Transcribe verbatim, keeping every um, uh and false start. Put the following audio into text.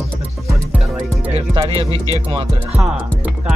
उसमें त्वरित कार्रवाई की जाएगी। गिरफ्तारी अभी एकमात्र है। हाँ।